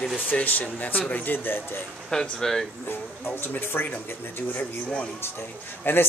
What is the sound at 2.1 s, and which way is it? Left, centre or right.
Speech, centre.